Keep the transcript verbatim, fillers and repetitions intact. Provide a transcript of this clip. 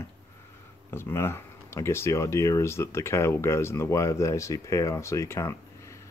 Doesn't matter. I guess the idea is that the cable goes in the way of the A C power, so you can't